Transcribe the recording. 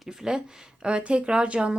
Teklifle tekrar canlı.